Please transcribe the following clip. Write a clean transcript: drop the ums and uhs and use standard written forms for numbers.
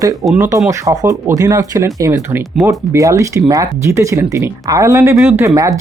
অন্যতম সফল অধিনায়ক ছিলেন MS Dhoni. মোট 42টি ম্যাচ জিতেছিলেন তিনি। আয়ারল্যান্ডের বিরুদ্ধে ম্যাচ।